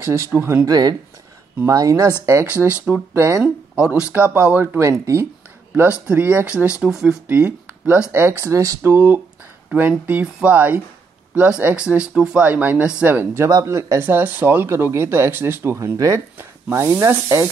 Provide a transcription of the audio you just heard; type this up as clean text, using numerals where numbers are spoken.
Raise to 100 minus x raise to 10 और उसका power 20 plus 3x raise to 50 plus x raise to 25 plus x raise to 5 minus 7। जब आप ऐसा solve करोगे तो x raise to 100 minus x।